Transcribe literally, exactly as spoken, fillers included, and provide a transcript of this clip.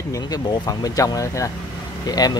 Những cái bộ phận bên trong như thế này thì em.